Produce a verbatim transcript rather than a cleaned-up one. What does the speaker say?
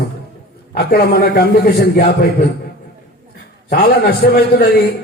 అక్కడ మన communication gap అయిపోయింది, చాలా నష్టమవుతున్నది.